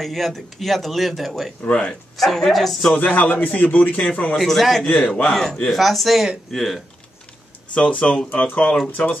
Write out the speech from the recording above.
You have to live that way. Right. So we just. So is that how "Let Me See Your Booty" came from? Exactly. Yeah. Wow. Yeah. If I say it. Yeah. So caller, tell us.